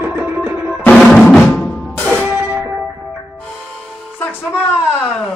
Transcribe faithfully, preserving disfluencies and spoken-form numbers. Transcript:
Saxoman!